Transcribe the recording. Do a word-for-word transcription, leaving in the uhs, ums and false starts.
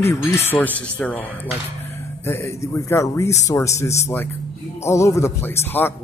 Resources there are. Like, uh, we've got resources like all over the place. Hot